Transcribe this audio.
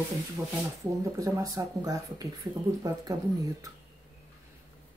Pra gente botar na forma e depois amassar com garfo aqui, que fica pra ficar bonito.